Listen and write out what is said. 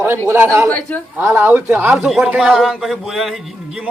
બોલા હાલ હાલ આવું છે, હાલ શું ખોટ કઈ નાખું. કશું બોલ્યા નહીં જિંદગીમાં.